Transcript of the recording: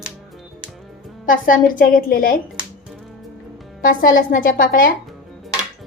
5-6 मिरच्या घेतलेल्या आहेत, 5-6 लसणाच्या पाकळ्या.